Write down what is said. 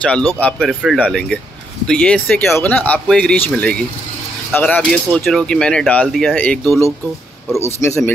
4 लोग आपका रेफरल डालेंगे। तो ये इससे क्या होगा ना, आपको एक रीच मिलेगी। अगर आप ये सोच रहे हो कि मैंने डाल दिया है एक दो लोग को और उसमें से मिल